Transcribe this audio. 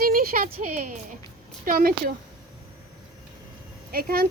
জিনিস আছে, টমেটো। এখান।